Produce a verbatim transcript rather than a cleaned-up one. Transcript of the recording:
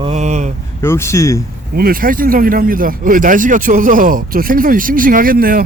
아, 역시 오늘 살신성이랍니다. 어, 날씨가 추워서 저 생선이 싱싱하겠네요.